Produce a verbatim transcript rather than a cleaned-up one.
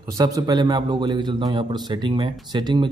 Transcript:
तो सबसे पहले मैं आप लोगों को लेकर चलता हूँ यहाँ पर सेटिंग में। सेटिंग में।